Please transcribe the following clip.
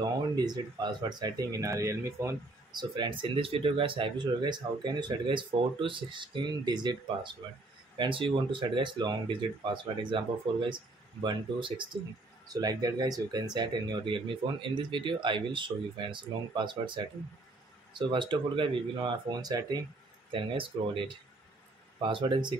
Long digit password setting in our Realme phone. So friends, in this video guys, I will show you guys how can you set guys 4 to 16 digit password. Friends, you want to set guys long digit password, example for guys 1 to 16. So like that guys, you can set in your Realme phone. In this video I will show you friends long password setting. So first of all guys, we will on our phone setting, then guys scroll it, password and